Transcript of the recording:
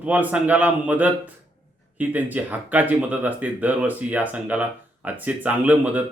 Football संघाला मदत ही त्यांची हक्काची मदत असते. दरवर्षी या संघाला अतिशय चांगलं मदत.